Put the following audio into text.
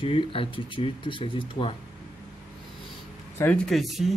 Altitude, toutes ces histoires. Ça veut dire qu'ici,